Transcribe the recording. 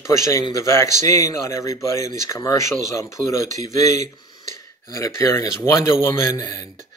Pushing the vaccine on everybody in these commercials on Pluto TV, and then appearing as Wonder Woman and